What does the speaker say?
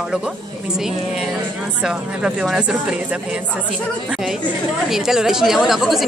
Quindi non so, è proprio una sorpresa, penso, sì. Ok, niente, allora ci vediamo dopo così.